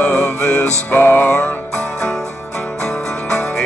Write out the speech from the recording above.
This bar.